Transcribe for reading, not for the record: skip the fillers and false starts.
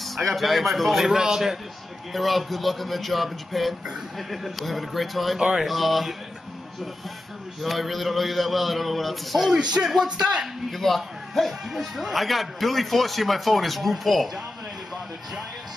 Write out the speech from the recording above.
I got Billy on my phone. Hey, Rob. Hey, Rob, good luck on that job in Japan. We're having a great time. All right. You know, I really don't know you that well. I don't know what else to say. Holy shit, what's that? Good luck. Hey, you guys feel it? I got Billy Forsey on my phone as RuPaul.